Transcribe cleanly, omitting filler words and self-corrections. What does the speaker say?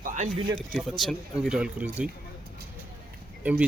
দেখতেই পাচ্ছেন MV royal cruise 2, MV.